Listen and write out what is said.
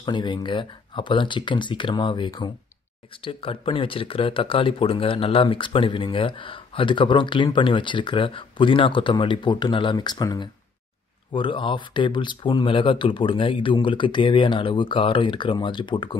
பண்ணி வைங்க. அப்போ தான் சிக்கன் சீக்கிரமாக வேகும். நெக்ஸ்ட்டு கட் பண்ணி வச்சுருக்கிற தக்காளி போடுங்க. நல்லா மிக்ஸ் பண்ணி விடுங்க. அதுக்கப்புறம் க்ளீன் பண்ணி வச்சுருக்கிற புதினா கொத்தமல்லி போட்டு நல்லா மிக்ஸ் பண்ணுங்கள். ஒரு 1/2 டேபிள் ஸ்பூன் மிளகாத்தூள் போடுங்க. இது உங்களுக்கு தேவையான அளவு காரம் இருக்கிற மாதிரி போட்டுக்கோங்க.